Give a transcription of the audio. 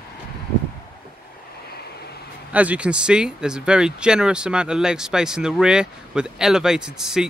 As you can see, there's a very generous amount of leg space in the rear with elevated seats.